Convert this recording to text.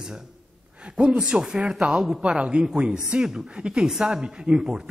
Quando se oferta algo para alguém conhecido e, quem sabe, importante.